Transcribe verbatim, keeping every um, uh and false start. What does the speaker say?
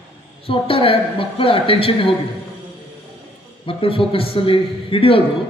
So ಒಟ್ಟಾರೆ ಮಕ್ಕಳ attention ಹೋಗಿದೆ. ಮಕ್ಕಳ ಫೋಕಸ್ಸಲ್ಲಿ ಹಿಡಿಯೋದು.